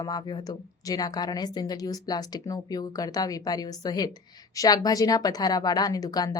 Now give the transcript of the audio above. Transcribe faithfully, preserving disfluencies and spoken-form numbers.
આવ્યો હતો, જેના કારણે સિંગલ યુઝ પ્લાસ્ટિકનો ઉપયોગ કરતા વેપારીઓ સહિત શાકભાજીના પથારાવાળા અને દુકાનદારો.